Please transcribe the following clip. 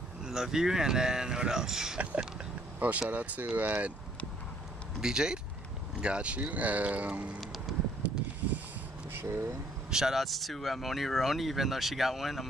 Love you, and then what else? Oh, shout out to BJ. Got you. For sure. Shout outs to Moni Roni, even though she got one. I'm